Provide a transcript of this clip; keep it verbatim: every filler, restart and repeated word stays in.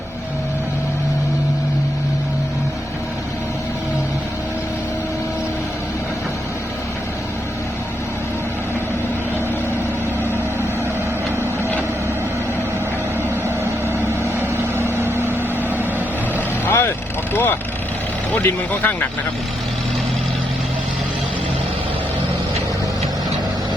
ไปออกตัว โอ้ดินมันค่อนข้างหนักนะครับ